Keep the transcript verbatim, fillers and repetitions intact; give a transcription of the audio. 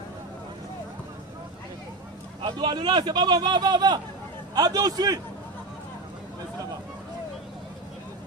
Abdou, allez là, c'est pas bon, va, va, va. Abdou, suit. Merci là-bas.